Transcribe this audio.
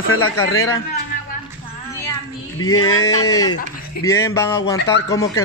Hacer la carrera. Bien, bien, van a aguantar. ¿Cómo que